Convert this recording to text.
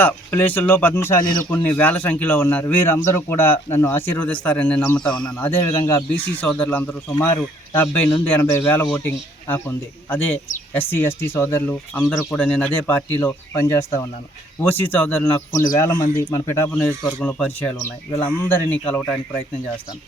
ప్లేసుల్లో పద్మశాలీలు కొన్ని వేల సంఖ్యలో ఉన్నారు. వీరందరూ కూడా నన్ను ఆశీర్వదిస్తారని నేను నమ్ముతా ఉన్నాను. అదేవిధంగా బీసీ సోదరులందరూ సుమారు 70 నుండి 80 వేల ఓటింగ్ నాకుంది. అదే ఎస్సీ ఎస్టీ సోదరులు అందరూ కూడా నేను అదే పార్టీలో పనిచేస్తూ ఉన్నాను. ఓసీ సోదరులు నాకు కొన్ని వేల మంది మన పిఠాపురం నియోజకవర్గంలో పరిచయాలు ఉన్నాయి. వీళ్ళందరినీ కలవటానికి ప్రయత్నం చేస్తాను.